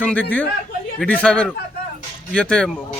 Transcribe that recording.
দিক দিয়ে ইডি সাহেবের ইয়েতে।